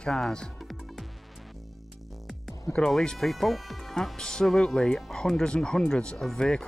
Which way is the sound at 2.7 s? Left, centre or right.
Centre.